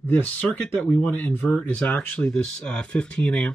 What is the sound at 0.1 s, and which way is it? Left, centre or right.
Speech, left.